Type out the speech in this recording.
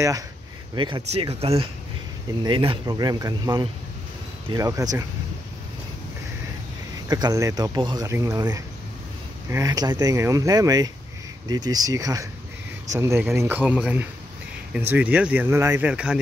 A vei khat chiah ka kal inneihna program kan hmang tih loh kha chu ka kal leh tawh pawh kha ka ring lo a ni. Tlai te ngaihawm hle mai DTC kha Sunday kan inkhawm a kan inzui dial dial na lai vel kha.